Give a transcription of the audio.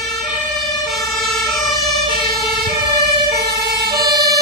(no speech)